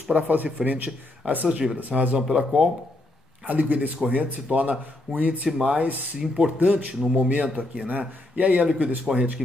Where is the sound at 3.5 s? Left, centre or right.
Right.